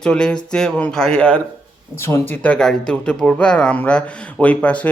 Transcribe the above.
চলে এসছে এবং ভাই আর সঞ্চিতা গাড়িতে উঠে পড়বে, আর আমরা ওই পাশে।